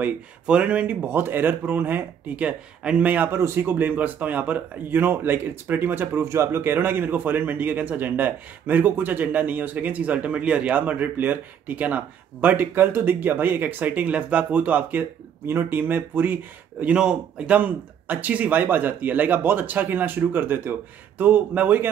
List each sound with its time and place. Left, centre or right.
0.0 s speech: centre
3.3 s speech: right
16.8 s speech: centre